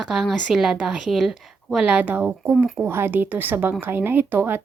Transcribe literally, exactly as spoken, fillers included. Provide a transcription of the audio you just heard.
Nga sila dahil wala daw kumukuha dito sa bangkay na ito at